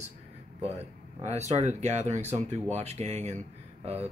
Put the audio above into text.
But I started gathering some through Watch Gang and